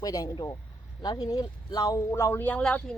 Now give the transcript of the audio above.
กล้วยแดงอินโด แล้วทีนี้เราเลี้ยงแล้วที